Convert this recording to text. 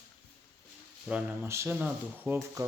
Пральна машина, духовка.